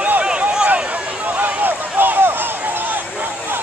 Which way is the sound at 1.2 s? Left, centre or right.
Right.